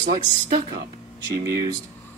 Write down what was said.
Like stuck-up, she mused.